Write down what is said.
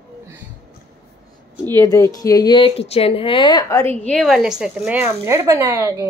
ये देखिए, ये किचन है और ये वाले सेट में आमलेट बनाया गया।